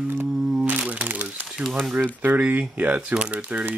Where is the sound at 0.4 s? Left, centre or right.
Centre.